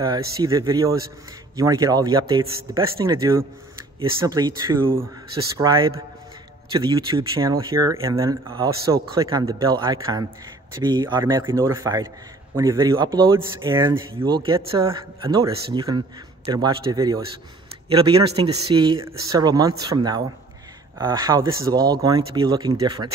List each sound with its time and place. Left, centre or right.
0.0 s speech: centre